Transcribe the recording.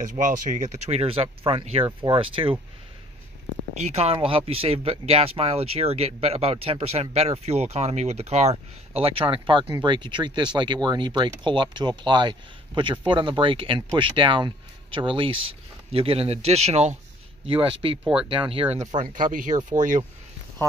As well, so you get the tweeters up front here for us too. Econ will help you save gas mileage here or get about 10% better fuel economy with the car. Electronic parking brake, you treat this like it were an e-brake, pull up to apply, put your foot on the brake and push down to release. You'll get an additional USB port down here in the front cubby here for you.